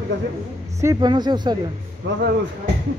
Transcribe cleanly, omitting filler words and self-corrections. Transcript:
Sí, pero no sé usarla. No sabe usar.